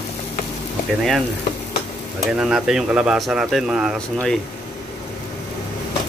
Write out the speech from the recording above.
Okay na yan. Lagay na natin yung kalabasa natin mga kasunoy.